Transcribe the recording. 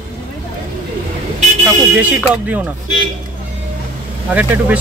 কাকু বেশি টক দিও না, আগেরটা একটু বেশি।